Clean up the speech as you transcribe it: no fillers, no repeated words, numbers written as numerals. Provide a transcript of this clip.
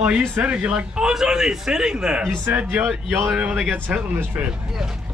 Oh, you said it. You're like, I was only sitting there. You said you're the only one that gets hurt on this trip. Yeah.